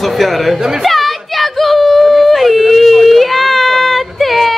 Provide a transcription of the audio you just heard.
Soffiare? Tanti auguri a te!